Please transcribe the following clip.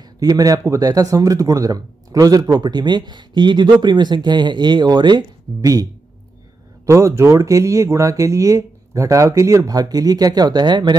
तो ये मैंने आपको बताया था संवृत गुणधर्म क्लोजर प्रॉपर्टी में कि ये दो परिमेय संख्याएं हैं ए और बी, तो जोड़ के लिए, गुणा के लिए, घटाव के लिए और भाग के लिए क्या क्या होता है, मैंने।